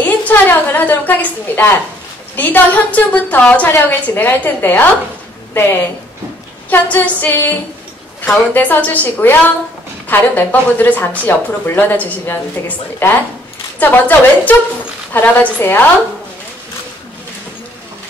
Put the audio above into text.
개인 촬영을 하도록 하겠습니다. 리더 현준부터 촬영을 진행할 텐데요. 네, 현준 씨 가운데 서주시고요. 다른 멤버분들은 잠시 옆으로 물러나 주시면 되겠습니다. 자, 먼저 왼쪽 바라봐 주세요.